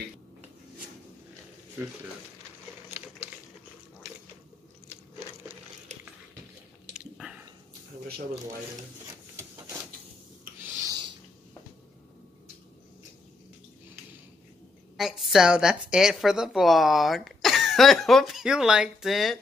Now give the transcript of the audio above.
I wish I was lighter. Alright, so that's it for the vlog. I hope you liked it.